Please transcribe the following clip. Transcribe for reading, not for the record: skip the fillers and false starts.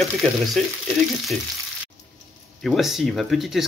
Il n'y a plus qu'à dresser et déguster. Et voici ma petite